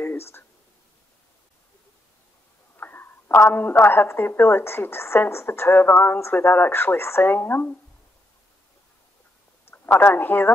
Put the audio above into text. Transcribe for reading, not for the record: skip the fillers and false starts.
Used. I have the ability to sense the turbines without actually seeing them. I don't hear them.